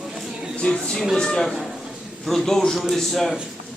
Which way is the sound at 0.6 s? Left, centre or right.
Centre.